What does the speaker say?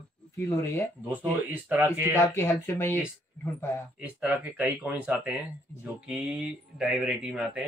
Feel हो रही है दोस्तों। इस तरह के किताब की हेल्प से मैं ये ढूंढ पाया। इस तरह के कई कॉइन्स आते हैं जो कि डाई वैरायटी में आते हैं।